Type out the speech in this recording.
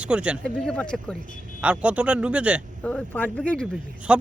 করেছেন? এই বিঘে পাঁচেক করেছি। আর কতটা ডুবেছে? ওই 5 বিঘেই ডুবেছে। সব।